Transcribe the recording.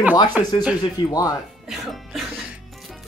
Watch the scissors if you want.